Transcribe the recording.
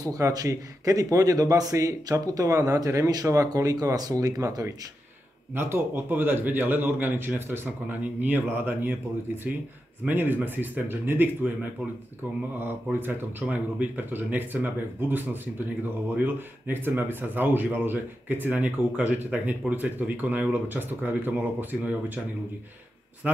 Poslucháči, kedy pôjde do basy Čaputová, Naď, Remišová, Kolíková, Sulík, Matovič? Na to odpovedať vedia len orgány činné v trestnom konaní, nie vláda, nie politici. Zmenili sme systém, že nediktujeme politikom a policajtom, čo majú robiť, pretože nechceme, aby aj v budúcnosti im to niekto hovoril. Nechceme, aby sa zaužívalo, že keď si na niekoho ukážete, tak hneď policajti to vykonajú, lebo častokrát by to mohlo postihnúť aj obyčajných ľudí.